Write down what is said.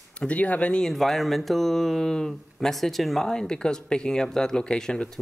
Did you have any environmental message in mind? Because picking up that location with